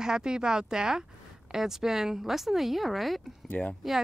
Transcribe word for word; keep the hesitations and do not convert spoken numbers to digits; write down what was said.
Happy about that. It's been less than a year, right? Yeah. Yeah.